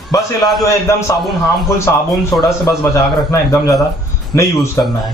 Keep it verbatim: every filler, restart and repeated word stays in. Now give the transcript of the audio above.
बस एला जो है एकदम साबुन, हार्मफुल साबुन सोडा से बस बचा के रखना, एकदम ज्यादा नहीं यूज करना है।